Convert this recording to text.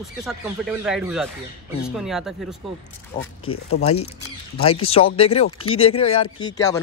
उसके साथ comfortable ride हो जाती है, और जिसको नहीं आता फिर उसको। ओके, तो भाई की शौक देख रहे हो, की देख रहे हो यार, की क्या बना।